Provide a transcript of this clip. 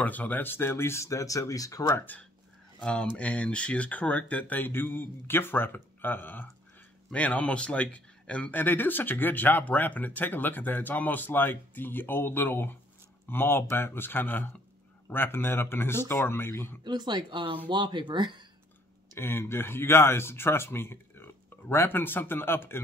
So that's at least correct. And she is correct that they do gift wrap it. Man, almost like, and they do such a good job wrapping it. Take a look at that. It's almost like the old little mall bat was kind of wrapping that up in his store, maybe. It looks like wallpaper. And you guys, trust me, wrapping something up in